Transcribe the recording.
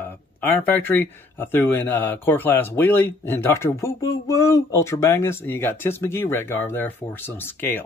Iron Factory. I threw in Core Class Wheelie and Dr. Woo Woo Woo Ultra Magnus, and you got Tips McGee Wreck-Gar there for some scale.